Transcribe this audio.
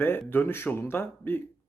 Ve dönüş yolunda bir